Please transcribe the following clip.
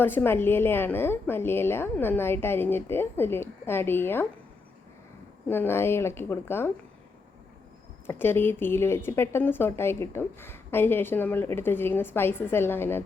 കുറച്ച് മല്ലിയിലയാണ്. മല്ലിയില നന്നായിട്ട് അരിഞ്ഞിട്ട് അതിൽ ആഡ് ചെയ്യാം. നന്നായി ഇളക്കി കൊടുക്കാം. ചെറിയ തീയിൽ വെച്ച് പെട്ടെന്ന് സോട്ടായി കിട്ടും. അതിനുശേഷം നമ്മൾ എടുത്ത് വെച്ചിരിക്കുന്ന സ്പൈസസ് എല്ലാം അതിനകത്ത്.